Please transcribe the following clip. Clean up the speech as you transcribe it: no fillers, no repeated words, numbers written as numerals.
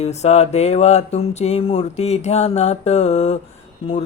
दिवसा देवा तुमची मूर्ती ध्यानात.